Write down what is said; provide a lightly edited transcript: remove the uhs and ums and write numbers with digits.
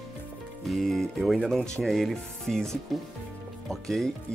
E eu ainda não tinha ele físico, ok?